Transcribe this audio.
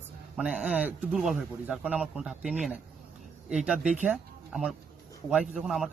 মানে একটু দুর্বল হয়ে পড়ি, যার কারণে আমার ফোনটা হাত থেকে নিয়ে নেয়। এইটা দেখে আমার ওয়াইফ যখন আমার।